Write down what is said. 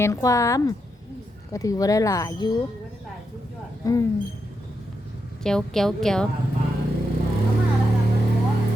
ม่นความ ก็ถือว่าได้หลายอยู่ แจ๋วแจ๋วแจ๋ว